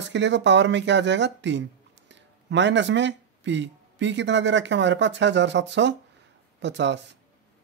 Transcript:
के लिए तो पावर में क्या आ जाएगा 3, माइनस में पी, पी कितना दे रखा है हमारे पास 6750।